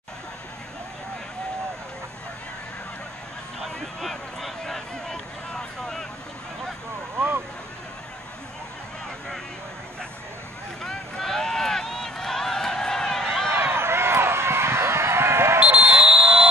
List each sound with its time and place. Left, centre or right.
3.6 s a sound: centre
7.2 s vehicle: right
10.8 s run: centre
13.5 s run: right
15.6 s basketball bounce: right